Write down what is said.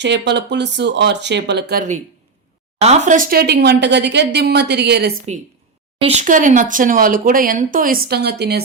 చేపల పులుసు ఆర్ చేపల కర్రీ. ఆ ఫ్రస్ట్రేటింగ్ వంటగదికే దిమ్మ తిరిగే recipe. Fish curry నచ్చని వాళ్ళు కూడా ఎంతో ఇష్టంగా తినే.